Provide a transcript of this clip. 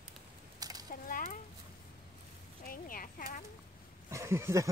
Xanh lá. Nguyên nhà xa lắm.